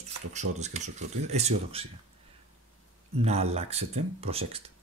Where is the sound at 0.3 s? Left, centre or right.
Centre.